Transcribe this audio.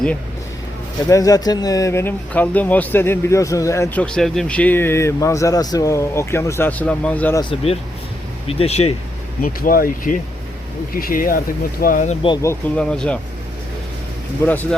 Ben zaten benim kaldığım hostelin biliyorsunuz en çok sevdiğim şey manzarası, o okyanusa açılan manzarası bir. Bir de şey mutfağı iki. Bu iki şeyi artık mutfağını bol bol kullanacağım. Şimdi burası da